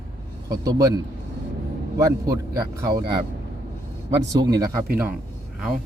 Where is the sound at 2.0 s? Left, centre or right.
Centre.